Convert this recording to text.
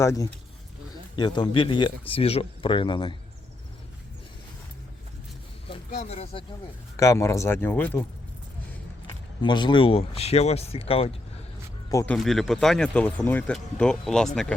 Задній. І автомобіль є свіжо пригнаний. Там камера заднього виду. Камера заднього виду. Можливо, ще вас цікавить по автомобілю питання, телефонуйте до власника.